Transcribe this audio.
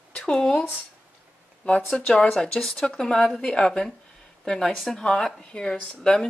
Tools, lots of jars. I just took them out of the oven. They're nice and hot. Here's lemon.